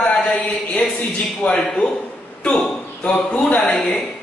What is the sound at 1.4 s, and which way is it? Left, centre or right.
Speech, left.